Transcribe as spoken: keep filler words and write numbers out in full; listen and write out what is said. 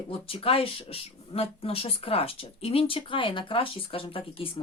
От чекаєш ш- на, на щось краще. І він чекає на кращий, скажімо так, якийсь.